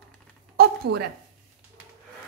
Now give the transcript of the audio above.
Oppure.